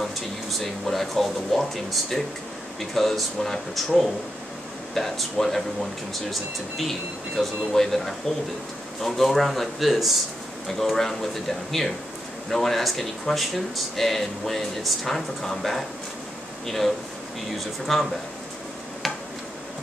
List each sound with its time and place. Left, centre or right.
0.0 s speech: centre
6.8 s speech: centre
12.4 s speech: centre
19.0 s tick-tock: centre